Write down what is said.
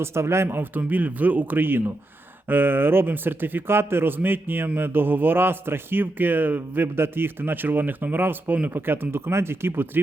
Доставляємо автомобіль в Україну. Робимо сертифікати, розмитнюємо договора, страхівки. Ви будете їхати на червоних номерах з повним пакетом документів, які потрібні.